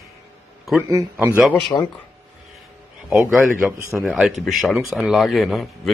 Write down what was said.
Kunden am Serverschrank. Auch geil, ich glaube, das ist noch eine alte Beschallungsanlage. Ne?